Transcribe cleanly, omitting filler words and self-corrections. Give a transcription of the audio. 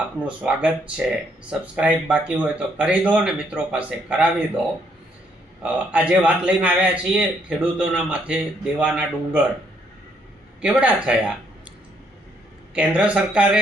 આપનું સ્વાગત છે. સબસ્ક્રાઈબ બાકી હોય તો કરી દો અને મિત્રો પાસે કરાવી દો. આજે વાત લઈને આવ્યા છીએ, ખેડૂતોના માથે દેવાના ડુંગર કેવડા થયા. કેન્દ્ર સરકારે.